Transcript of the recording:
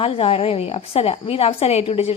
താഴെ അപ്സര, വീട് അപ്സര ഏറ്റവും.